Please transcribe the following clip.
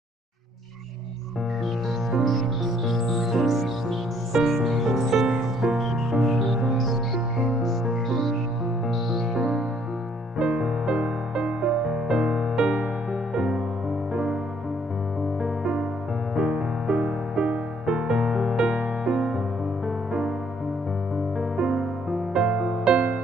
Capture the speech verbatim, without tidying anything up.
(no speech)